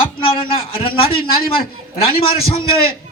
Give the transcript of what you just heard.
আপনার রানীমার সঙ্গে।